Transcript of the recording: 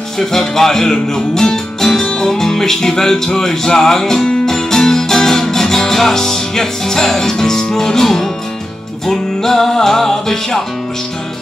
Für verweilende Ruhe, um mich die Welt hör ich sagen. Was jetzt zählt, bist nur du. Wunder hab ich abbestellt.